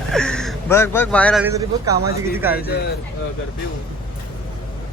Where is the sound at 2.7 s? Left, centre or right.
Left.